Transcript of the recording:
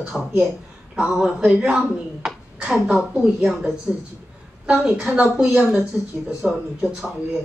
考验，然后会让你看到不一样的自己。当你看到不一样的自己的时候，你就超越。